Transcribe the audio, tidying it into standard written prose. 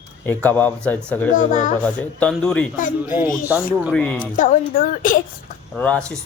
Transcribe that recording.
हे कबाब्स आहेत सगळे वेगवेगळ्या प्रकारचे. तंदुरी, ओ तंदुरी. तंदुरी. राशी.